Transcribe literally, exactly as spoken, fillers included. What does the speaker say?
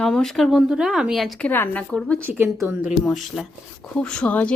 নমস্কার বন্ধুরা, আমি আজকে রান্না করব চিকেন তন্দুরি মশলা। খুব সহজে।